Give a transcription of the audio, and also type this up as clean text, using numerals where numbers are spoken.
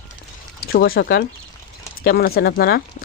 শুভ সকাল, কেমন আছেন আপনারা?